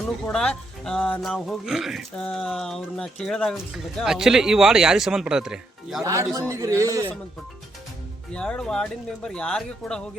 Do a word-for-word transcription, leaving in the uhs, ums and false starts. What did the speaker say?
ಕೂಡ ಆ, ನಾವು ಹೋಗಿ ಆ, ಅವ್ರನ್ನ ಕೇಳಿದಾಗ ಆಕ್ಚುಲಿ ಈ ವಾರ್ಡ್ ಯಾರಿಗೆ ಸಂಬಂಧಪಟ್ಟೈತ್ರಿ? ಸಂಬಂಧಪಟ್ಟ ಎರಡು ವಾರ್ಡಿನ ಮೆಂಬರ್ ಯಾರಿಗೆ ಕೂಡ ಹೋಗಿ.